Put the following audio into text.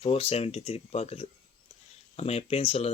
473 பார்க்குது. நம்ம எப்பயும் சொல்கிறது.